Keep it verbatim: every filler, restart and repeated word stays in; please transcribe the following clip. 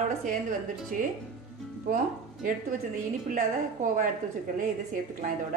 அதோட சேர்ந்து வந்துருச்சு. இப்போது எடுத்து வச்சிருந்த இனிப்பு இல்லாத கோவா எடுத்து வச்சுருக்கல, இதை சேர்த்துக்கலாம் இதோட.